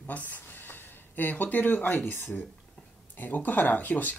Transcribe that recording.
ます。ホテルアイリス、奥原博。